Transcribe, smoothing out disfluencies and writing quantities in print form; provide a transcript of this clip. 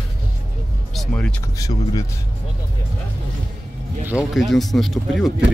Смотрите, как все выглядит. Жалко единственное, что привод.